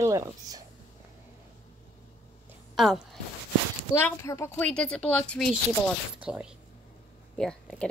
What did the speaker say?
Littles. Oh. Little Purple Queen doesn't belong to me, she belongs to Chloe. Here, I get